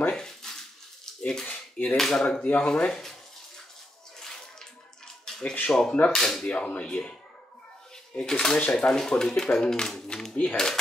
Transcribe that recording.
मैं, एक इरेजर रख दिया हूँ मैं, एक शार्पनर रख दिया हूँ मैं, ये एक इसमें शैतानी खोली की पेन भी है।